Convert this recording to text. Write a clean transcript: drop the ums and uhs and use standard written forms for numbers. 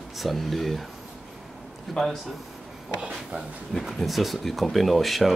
Sunday. 120。哇，120。你 complain our shell.